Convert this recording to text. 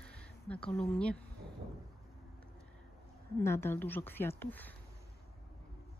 Na kolumnie nadal dużo kwiatów.